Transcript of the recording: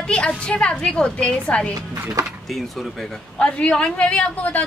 ही अच्छे फैब्रिक होते हैं ये सारे। जी, 300 रुपये का। और रियॉन में भी आपको बता